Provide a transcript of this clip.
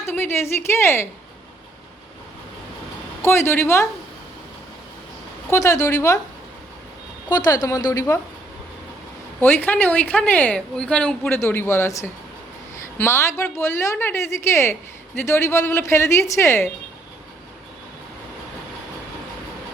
তুমি ডেজিকে কই দড়ি বল? কোথায় দড়ি বল? কোথায় তোমার দড়ি বল? ওইখানে ওইখানে ওইখানে উপরে দড়ি বল আছে। মা একবার বললেও না ডেজিকে যে দড়ি বলগুলো ফেলে দিয়েছে।